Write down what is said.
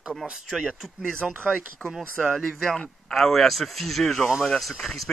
Commence, tu vois, il y a toutes mes entrailles qui commencent à aller vers. Ah ouais, à se figer, genre en mode à se crisper.